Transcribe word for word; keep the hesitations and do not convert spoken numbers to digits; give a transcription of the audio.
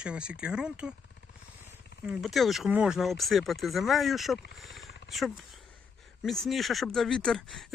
Скільки ґрунту. Бутилочку можна обсипати землею, щоб, щоб міцніше, щоб де вітер.